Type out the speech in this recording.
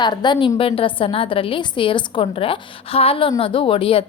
ಅರ್ಧ ನಿಂಬೆಹಣ್ಣು ರಸನ ಅದರಲ್ಲಿ ಸೇರಿಸ್ಕೊಂಡ್ರೆ ಹಾಲು ಅನ್ನೋದು ಒಡೆಯುತ್ತೆ.